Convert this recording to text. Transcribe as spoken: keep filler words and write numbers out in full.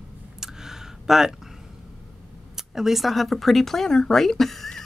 But at least I'll have a pretty planner, right?